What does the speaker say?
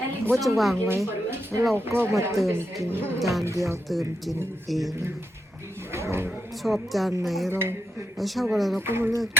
ก็จะวางไว้ แล้วเราก็มาเติมกินจานเดียวเติมกินเองนะคะ เราชอบจานไหนเราชอบอะไรเราก็มาเลือก